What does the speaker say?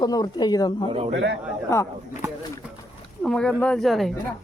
ഒന്ന് വൃത്തിയാക്കി തന്നാൽ ആ നമുക്കെന്താ വെച്ചാലേ.